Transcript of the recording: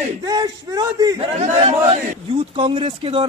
देश विरोधी नरेंद्र मोदी। यूथ कांग्रेस के द्वारा।